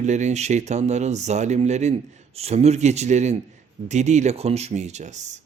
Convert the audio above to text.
Şeytanların, zalimlerin, sömürgecilerin diliyle konuşmayacağız.